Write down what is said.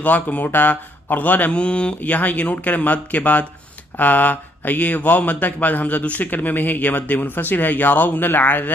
ज़ा को मोटा। और ज़लमू, यहाँ ये नोट करें मद के बाद ये वाव मद्दा के बाद हमज़ा दूसरे कलमे में है, ये मद्द मुनफसिल है। यरौनल।